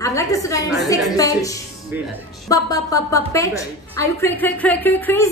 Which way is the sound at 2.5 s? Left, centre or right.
Centre.